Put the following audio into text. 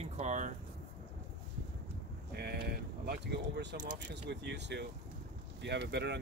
Car, and I'd like to go over some options with you so you have a better